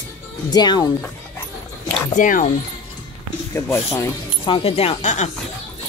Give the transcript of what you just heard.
Down. Down. Good boy, Pony. Tonka, down. Uh-uh.